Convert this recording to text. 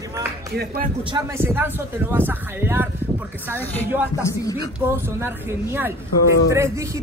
Y después de escucharme ese ganso te lo vas a jalar, porque sabes que yo hasta sin beat puedo sonar genial. De tres dígitos.